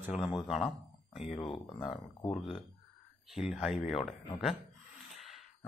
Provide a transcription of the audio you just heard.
നമുക്ക് കാണാം ഈ ഒരു കൂർഗ് ഹിൽ ഹൈവേയോടെ. ഓക്കെ.